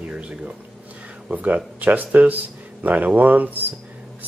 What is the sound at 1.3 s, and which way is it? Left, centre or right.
Speech, right.